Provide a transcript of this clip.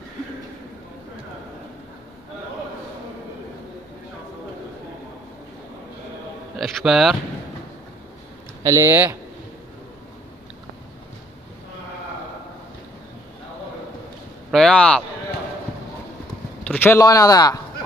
Əkbər. Əli. Real. Türkəllə oynadı.